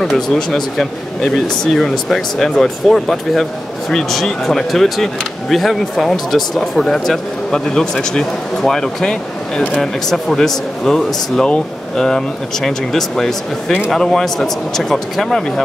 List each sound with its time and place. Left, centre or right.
0.0 s speech: centre